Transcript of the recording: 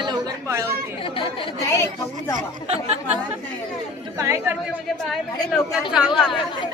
लवकर पळवते. नाही, खाऊन जावा. तू बाय करते म्हणजे बाय म्हणजे लवकर जावा.